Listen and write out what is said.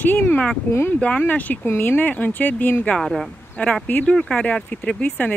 Ieșim acum, doamna și cu mine, încet din gară. Rapidul care ar fi trebuit să ne